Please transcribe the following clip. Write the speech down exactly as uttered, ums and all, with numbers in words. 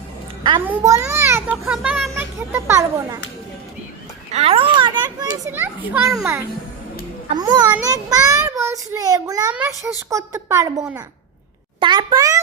আম্মু বললো এত খাবার আমরা খেতে পারবো না। আরও অর্ডার করেছিলাম শর্মা। আম্মু অনেকবার বলছিল এগুলো আমরা শেষ করতে পারবো না। তারপরে।